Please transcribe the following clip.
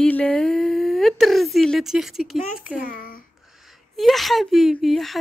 الرزيلات يا أختي كيتكال. يا حبيبي يا حبيبي.